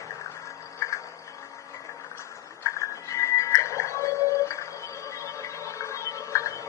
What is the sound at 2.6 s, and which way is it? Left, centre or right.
Music, left.